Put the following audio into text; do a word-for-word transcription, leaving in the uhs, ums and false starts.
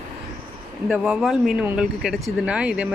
இந்த வவ்வால் மீன் உங்களுக்கு கிடச்சிதுன்னா இதே மாதிரி.